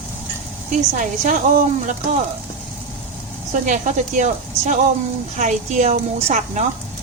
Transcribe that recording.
ที่ใส่ชะอมแล้วก็ ส่วนใหญ่เขาจะเจียวชะอมไข่เจียวหมูสับเนาะ